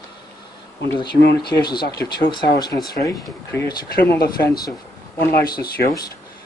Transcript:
Under the Communications Act of 2003, it creates a criminal offence of unlicensed use.